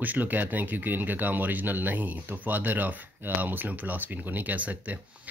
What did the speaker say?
कुछ लोग कहते हैं क्योंकि इनका काम ओरिजिनल नहीं तो father of Muslim philosophy इनको नहीं कह सकते।